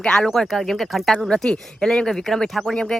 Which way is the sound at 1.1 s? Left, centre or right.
Centre.